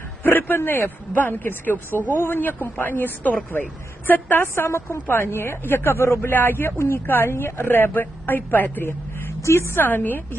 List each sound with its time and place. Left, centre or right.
0.2 s speech: left
9.4 s speech: left